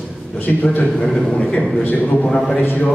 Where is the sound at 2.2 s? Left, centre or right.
Centre.